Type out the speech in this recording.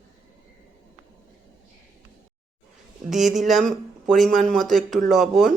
দিয়ে দিলাম পরিমাণ মতো একটু লবণ।